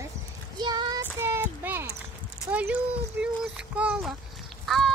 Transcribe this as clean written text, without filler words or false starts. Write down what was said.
Я тебе полюблю, школа.